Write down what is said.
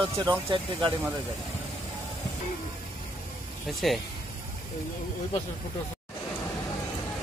হচ্ছে wrong side দিয়ে গাড়ি মারা গাড়ি। হয়েছে। ওই পাশের ফটো।